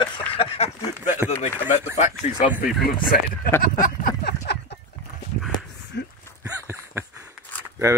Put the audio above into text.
Better than they come out the factory, some people have said. There.